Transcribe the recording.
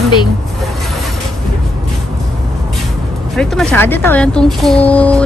Kambing. Hari tu macam ada tau yang tungku.